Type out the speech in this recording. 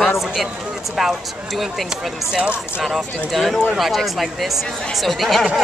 It's about doing things for themselves. It's not often done, projects like this. So the independent.